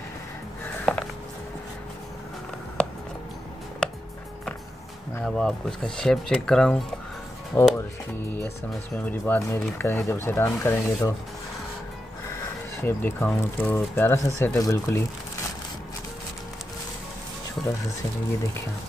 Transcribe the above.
मैं अब आपको इसका शेप चेक कराऊँ और इसकी SMS memory बाद में रीड करेंगे, जब इसे रन करेंगे तो शेप दिखाऊँ। तो प्यारा सा सेट है, बिल्कुल ही छोटा सा सेट है। ये देखें आप।